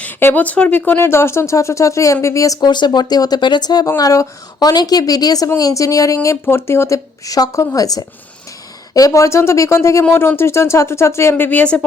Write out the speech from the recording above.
এবছর বিকনের 10 জন ছাত্রছাত্রী এমবিবিএস কোর্সে ভর্তি হতে পেরেছে এবং আরও অনেকে বিডিএস এবং ইঞ্জিনিয়ারিংয়ে ভর্তি হতে সক্ষম হয়েছে। এ পর্যন্ত বিকন থেকে মোট 29 জন ছাত্রছাত্রী এমবিবিএস এ।